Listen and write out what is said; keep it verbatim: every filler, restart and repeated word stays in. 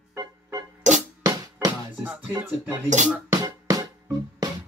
Ah, the streets of Paris.